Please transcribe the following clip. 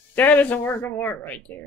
That is a work of art right there.